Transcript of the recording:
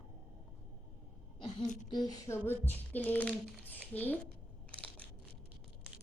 একটু সবুজ ক্লে নিচ্ছি।